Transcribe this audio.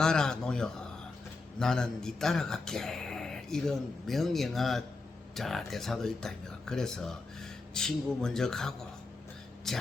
가라 노여, 나는 니 따라갈게. 이런 명영화 대사도 있다 입니다. 그래서 친구 먼저 가고, 자.